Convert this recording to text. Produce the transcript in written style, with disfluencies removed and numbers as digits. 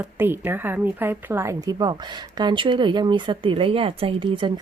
ตินะคะ มีไพ่พระอย่างที่บอกการช่วยเหลือยังมีสติและอย่าใจดีจน